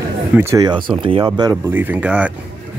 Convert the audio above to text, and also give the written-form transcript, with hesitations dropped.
Let me tell y'all something. Y'all better believe in God.